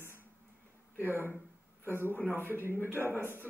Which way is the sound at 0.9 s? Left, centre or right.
Left.